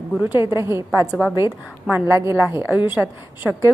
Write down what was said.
गुरुचरित्र हे पाचवा वेद मानला गेला आहे. आयुष्यात शक्य.